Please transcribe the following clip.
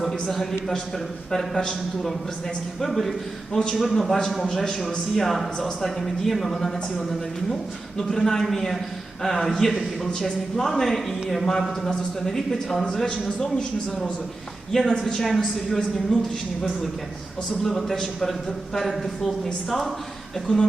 І взагалі перед першим туром президентських виборів ми, очевидно, бачимо вже, що Росія за останніми діями, вона націлена на війну. Ну, принаймні, є такі величезні плани і має бути у нас достойна відповідь, але, незважаючи на зовнішню загрозу, є надзвичайно серйозні внутрішні виклики, особливо те, що переддефолтний стан економіки.